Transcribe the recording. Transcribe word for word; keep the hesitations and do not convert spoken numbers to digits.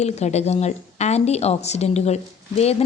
ഘടകങ്ങൾ, ആന്റി ഓക്സിഡന്റുകൾ, വേദന.